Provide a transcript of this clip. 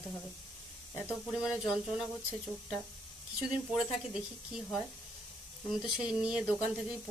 হবে। এত পরিমাণে যন্ত্রণা করছে চোখটা। কিছুদিন পরে থাকি, দেখি কি হয়। আমি তো সেই নিয়ে দোকান থেকেই।